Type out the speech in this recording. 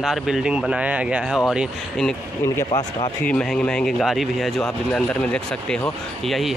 Building बनाया गया है और इनके पास काफ़ी महंगी महंगी गाड़ी भी है जो आप अंदर में देख सकते हो। यही।